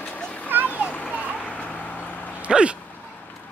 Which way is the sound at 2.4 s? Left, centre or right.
Right.